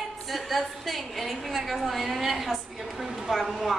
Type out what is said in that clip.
That's the thing. Anything that goes on the internet has to be approved by moi.